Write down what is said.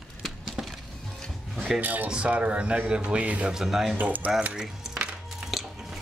Okay, now we'll solder our negative lead of the 9-volt battery.